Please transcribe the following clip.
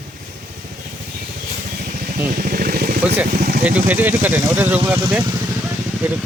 হয়েছে। এইটু কেটে নে, ওটা রোগাতে দে। এইটু।